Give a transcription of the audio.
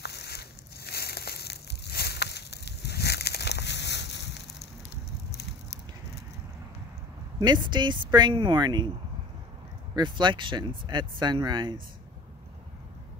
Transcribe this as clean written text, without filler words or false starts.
Misty spring morning. Reflections at sunrise.